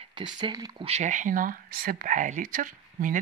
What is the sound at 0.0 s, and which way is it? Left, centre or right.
Speech, centre.